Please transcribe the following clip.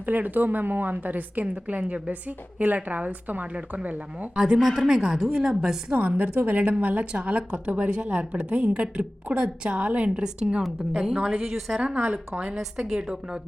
పిల్లడితో మేము అంత రిస్క్ ఎందుకులే అని చెప్పేసి ఇలా ట్రావెల్స్తో మాట్లాడుకొని వెళ్ళాము. అది మాత్రమే కాదు, ఇలా బస్సులో అందరితో వెళ్ళడం వల్ల చాలా కొత్త పరిచయాలు ఏర్పడతాయి. ఇంకా ట్రిప్ కూడా చాలా ఇంట్రెస్టింగ్గా ఉంటుంది. టెక్నాలజీ చూసారా, 4 కాయిన్లు వేస్తే గేట్ ఓపెన్ అవుతుంది.